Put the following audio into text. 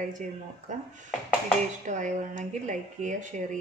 ചെയ്ത് നോക്കുക. Video ഇഷ്ടമായതാണെങ്കിൽ like ചെയ്യുക, ഷെയർ ചെയ്യുക.